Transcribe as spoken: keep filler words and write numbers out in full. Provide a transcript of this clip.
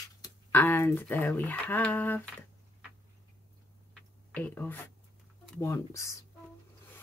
And there we have Eight of Wands.